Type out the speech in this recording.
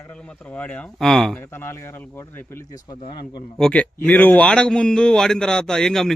ఎకరాలు మాత్రం వాడాం. మిగతా 4 ఎకరాలు కూడా రేపు వెళ్ళి తీసుకొద్దామని అనుకుంటున్నాం. ఓకే, మీరు వాడక ముందు వాడిన తర్వాత ఏం గమనించారు?